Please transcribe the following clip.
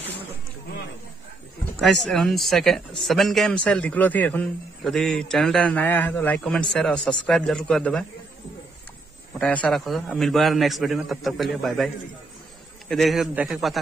Guys এখন 7 KM से निकलो थी। এখন যদি চ্যানেলটা नया है तो like comment share और सब्सक्राइब जरूर कर देबा, ওটা आशा रखो। मिलबा नेक्स्ट वीडियो में, तब तक के लिए बाय बाय। ये देखे पता।